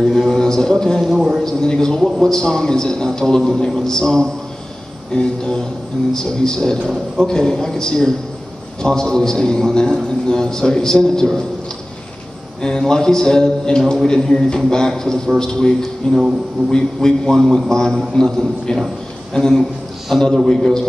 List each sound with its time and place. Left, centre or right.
0.0 s a man's voice: centre
2.0 s a man's voice: centre
2.3 s a man's voice: centre
12.6 s a man's voice: centre